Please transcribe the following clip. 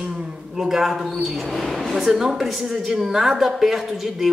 Em lugar do budismo. Você não precisa de nada perto de Deus.